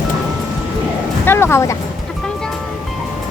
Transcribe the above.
저기로 가보자. 닭강정.